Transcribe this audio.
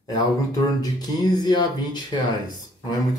É algo em torno de 15 a 20 reais. Não é muito.